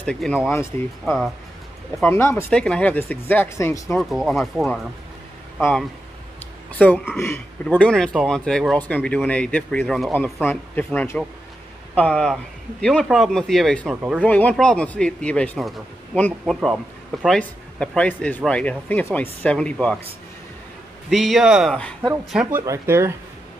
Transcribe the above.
In all honesty, if I'm not mistaken, I have this exact same snorkel on my 4Runner. So we're doing an install on today. We're also going to be doing a diff breather on the front differential. The only problem with the eBay snorkel, there's only one problem with the eBay snorkel. One problem. The price is right. I think it's only 70 bucks. The that old template right there.